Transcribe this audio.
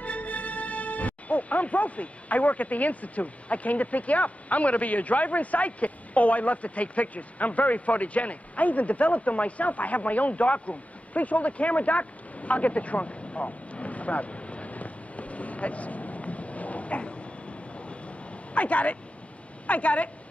Oh, I'm Brophy. I work at the Institute. I came to pick you up. I'm going to be your driver and sidekick. Oh, I love to take pictures. I'm very photogenic. I even developed them myself. I have my own darkroom. Please hold the camera, Doc. I'll get the trunk. Oh, fabulous. I got it. I got it.